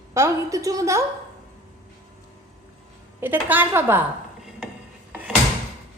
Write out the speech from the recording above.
বাবা, একটু চুমু দাও। এটা কার বাবা?